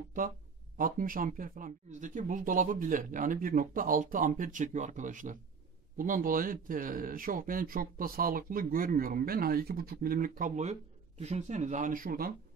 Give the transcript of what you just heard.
60 amper falan. Bizdeki buzdolabı bile yani 1.6 amper çekiyor arkadaşlar. Bundan dolayı şofbeni çok da sağlıklı görmüyorum. Ben hani 2,5 milimlik kabloyu düşünsenize, hani şuradan.